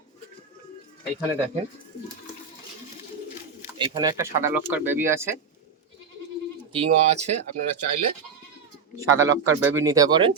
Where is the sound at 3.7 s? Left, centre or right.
Centre.